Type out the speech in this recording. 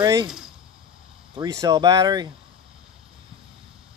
3-cell battery.